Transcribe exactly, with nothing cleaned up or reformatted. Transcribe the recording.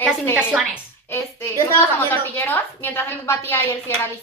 Las Este, imitaciones. Yo estaba Este, nosotros como comiendo. tortilleros, mientras él batía y él sí era listo.